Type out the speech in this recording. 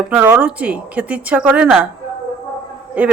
আপনার অরুচি, খেতে ইচ্ছা করে না? এই।